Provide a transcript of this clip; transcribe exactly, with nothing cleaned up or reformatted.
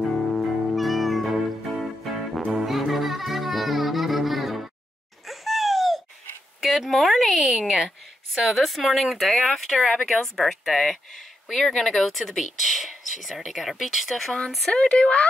Good morning. So this morning, day after Abigail's birthday, we are gonna go to the beach. She's already got her beach stuff on, so do